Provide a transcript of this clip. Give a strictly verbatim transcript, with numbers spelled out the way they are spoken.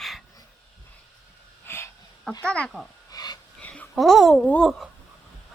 어쩌라고. 오.